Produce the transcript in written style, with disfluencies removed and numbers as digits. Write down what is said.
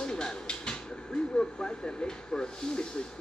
Rattler, a three-wheeled bike that makes for a fiendishly